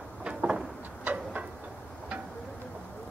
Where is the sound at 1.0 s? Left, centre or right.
Right.